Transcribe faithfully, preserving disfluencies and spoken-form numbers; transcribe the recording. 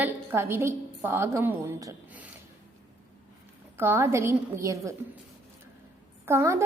கவிதை பாகம் ஒன்று. காதலின் உயர்வு. காதல்.